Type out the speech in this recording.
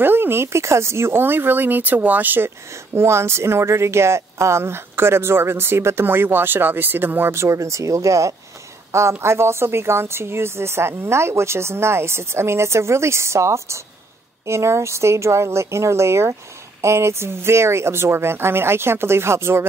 Really neat because you only really need to wash it once in order to get good absorbency, but the more you wash it, obviously, the more absorbency you'll get. I've also begun to use this at night, which is nice. It's, I mean, it's a really soft inner, StaDry inner layer, and it's very absorbent. I mean, I can't believe how absorbent